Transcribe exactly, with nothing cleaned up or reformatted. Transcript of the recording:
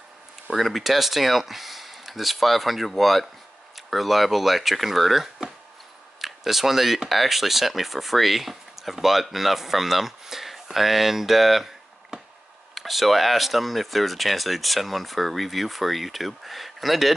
We're gonna be testing out this five hundred watt reliable electric inverter. This one they actually sent me for free. I've bought enough from them. And uh, so I asked them if there was a chance they'd send one for a review for YouTube, and they did.